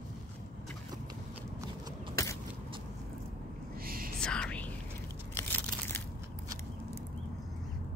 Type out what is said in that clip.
Sorry.